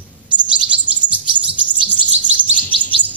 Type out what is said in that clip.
(no speech)